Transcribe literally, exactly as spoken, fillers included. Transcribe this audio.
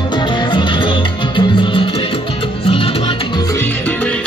Son las dos, son las tres, son las cuatro, tú sigue mi.